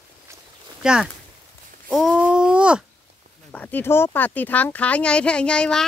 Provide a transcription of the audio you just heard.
จ้า โอ้ ปาติโท ปาติทัง ขาใหญ่แท้ใหญ่วะ